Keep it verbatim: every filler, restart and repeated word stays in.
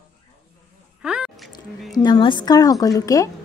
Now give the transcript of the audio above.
নমস্কাৰ সকলোকে।